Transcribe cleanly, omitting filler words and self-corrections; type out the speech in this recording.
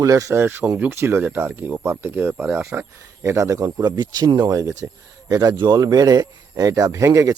সংযোগ ছিল যেটা আর কি, ওপার থেকে ওপারে আসা, এটা দেখুন পুরো বিচ্ছিন্ন হয়ে গেছে। এটা জল বেড়ে এটা ভেঙে গেছে।